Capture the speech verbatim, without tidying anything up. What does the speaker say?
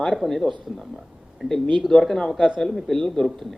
మార్పు అనేది వస్తుందమ్మా. అంటే మీకు దొరకని అవకాశాలు మీ పిల్లలకు దొరుకుతున్నాయి.